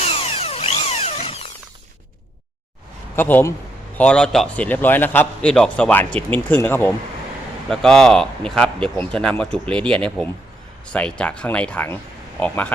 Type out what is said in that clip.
ครับผมพอเราเจาะเสร็จเรียบร้อยนะครับด้วยดอกสว่าน7 มิลครึ่งนะครับผม แล้วก็นี่ครับเดี๋ยวผมจะนำเอาจุกเรเดียนเนี่ยผมใส่จากข้างในถังออกมา